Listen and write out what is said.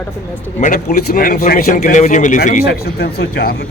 Of investigation. Madam, police نوں information کنے وجے ملی سیگی؟ سیکشن 304۔